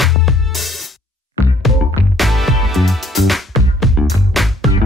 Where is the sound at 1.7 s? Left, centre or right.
Centre.